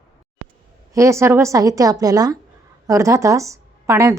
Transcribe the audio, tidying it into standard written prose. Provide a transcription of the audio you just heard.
हे सर्व साहित्य आपल्याला अर्धा तास पाण्यात.